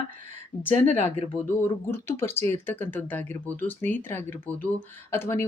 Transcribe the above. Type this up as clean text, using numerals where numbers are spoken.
ಜನರಾಗಿರ್ಬೋದು, ಅವರು ಗುರುತು ಪರಿಚಯ ಇರ್ತಕ್ಕಂಥದ್ದಾಗಿರ್ಬೋದು, ಸ್ನೇಹಿತರಾಗಿರ್ಬೋದು, ಅಥವಾ ನೀವು.